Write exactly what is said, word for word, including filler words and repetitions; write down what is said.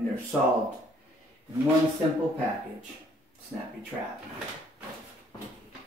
They're solved in one simple package, Snappy Trap.